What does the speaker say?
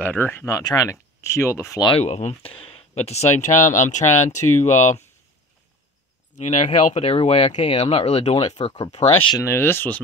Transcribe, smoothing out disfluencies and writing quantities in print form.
Better. Not trying to kill the flow of them, but at the same time, I'm trying to, you know, help it every way I can. I'm not really doing it for compression. If this was